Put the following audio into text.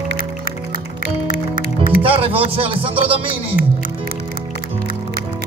Chitarra e voce Alessandro Damini.